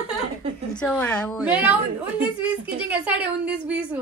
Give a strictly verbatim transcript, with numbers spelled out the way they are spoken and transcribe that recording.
जो है वो। मेरा उन्नीस बीस की जगह साढ़े उन्नीस बीस।